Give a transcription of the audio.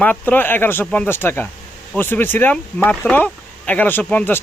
মাত্র 1150 টাকা। OCP serum মাত্র 1150।